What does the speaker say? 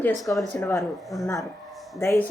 చేసుకోవలసిన వారు ఉన్నారు. దయచేసి.